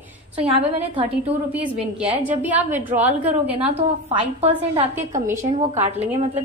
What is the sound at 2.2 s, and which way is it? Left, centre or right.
A woman's voice, centre.